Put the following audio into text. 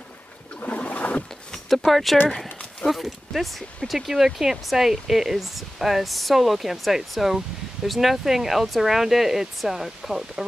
Departure. This particular campsite, it is a solo campsite, so there's nothing else around it. It's called a